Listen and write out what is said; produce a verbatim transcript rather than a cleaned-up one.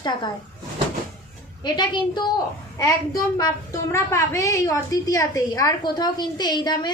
টাকায়। এটা কিন্তু একদম তোমরা পাবে এই অদ্বিতীয়াতেই, আর কোথাও কিন্তু এই দামে।